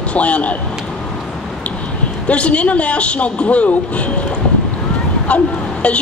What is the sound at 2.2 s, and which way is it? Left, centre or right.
Speech, left.